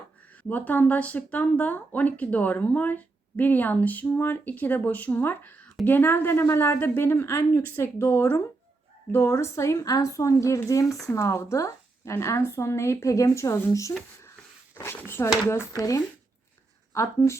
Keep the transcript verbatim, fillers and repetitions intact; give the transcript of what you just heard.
Vatandaşlıktan da on iki doğrum var. Bir yanlışım var. iki de boşum var. Genel denemelerde benim en yüksek doğrum, doğru sayım en son girdiğim sınavdı. Yani en son neyi, P G M'i çözmüşüm. Şöyle göstereyim. altmış.